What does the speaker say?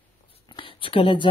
چونکە لە.